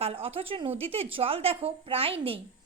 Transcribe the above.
অথচ নদীতে জল দেখো প্রায় নেই।